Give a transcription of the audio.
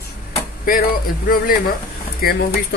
Pero el problema que hemos visto.